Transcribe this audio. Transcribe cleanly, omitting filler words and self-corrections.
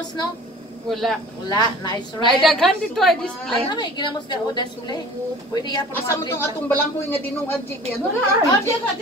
No? Wala. Wala, nice right. Ay, daghan dito ay display. Ano may ginamos ka o display. Pwede ya. Asa mo tong atong balanghoy nga dinungag GB atong Ah, di ka.